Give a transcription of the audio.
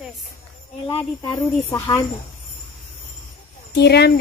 Ela ditaruh di sahan. Siram.